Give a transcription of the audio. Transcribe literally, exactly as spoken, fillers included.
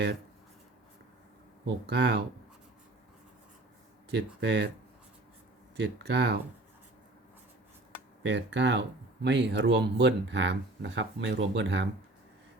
ด หกเก้า เจ็ดแปด เจ็ดเก้า แปดเก้าไม่รวมเบิ้ลหามนะครับ ไม่รวมเบิ้ลหาม